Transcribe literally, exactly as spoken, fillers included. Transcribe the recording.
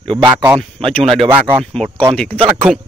Được ba con, nói chung là được ba con, một con thì rất là khủng.